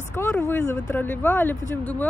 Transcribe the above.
Скору вызовут, тролливали, потім думаю,